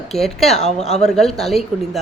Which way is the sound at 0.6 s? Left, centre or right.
Left.